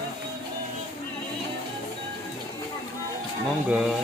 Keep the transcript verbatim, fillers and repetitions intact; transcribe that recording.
Monggo.